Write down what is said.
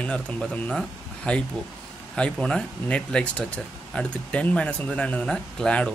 என்ன அர்த்தம் பார்த்தோம்னா ஹைப்போ, ஹைப்போனா net like structure. அடுத்து 10- வந்து என்னதுன்னா கிளாடோ.